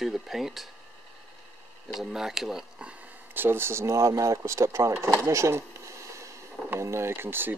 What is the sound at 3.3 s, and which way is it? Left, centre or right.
Speech, right.